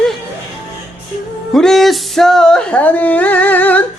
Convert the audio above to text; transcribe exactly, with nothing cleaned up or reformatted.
우리 서하는.